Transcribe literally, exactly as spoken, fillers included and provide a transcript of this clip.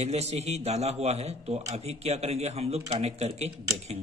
पहले से ही डाला हुआ है। तो अभी क्या करेंगे, हम लोग कनेक्ट करके देखेंगे।